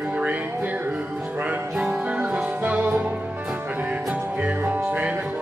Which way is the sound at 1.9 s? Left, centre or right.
Centre.